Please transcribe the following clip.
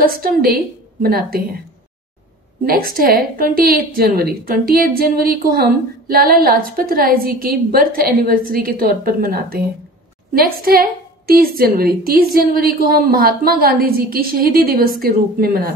Custom day मनाते हैं। Next है 28 जनवरी। 28 जनवरी को हम लाला लाजपत राय जी की बर्थ एनिवर्सरी के तौर पर मनाते हैं। नेक्स्ट है 30 जनवरी। 30 जनवरी को हम महात्मा गांधी जी की शहीदी दिवस के रूप में मनाते।